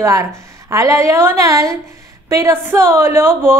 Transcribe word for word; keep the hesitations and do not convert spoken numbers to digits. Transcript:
Llevar a la diagonal, pero solo voy.